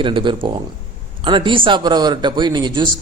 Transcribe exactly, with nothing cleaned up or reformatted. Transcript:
ரெண்டு பேர் போவாங்க. ஆனால் டீ சாப்பிட்றவர்கிட்ட போய் நீங்கள் ஜூஸ்.